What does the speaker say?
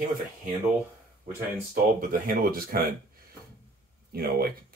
Came with a handle, which I installed, but the handle would just kind of, you know, like